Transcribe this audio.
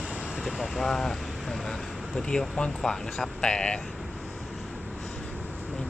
ก็จะบอกว่า พื้นที่ก็กว้างขวางนะครับ แต่ ไม่